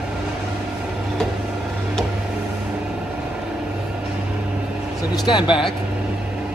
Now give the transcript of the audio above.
So if you stand back,